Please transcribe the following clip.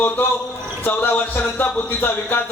होतो. 14 वर्षानंतर बुद्धीचा विकास.